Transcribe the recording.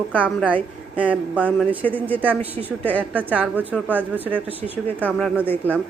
কামড়ায়, মানে সেদিন যেটা আমি শিশুটা একটা 4 বছর 5 বছর একটা শিশুকে কামড়ানো দেখলাম।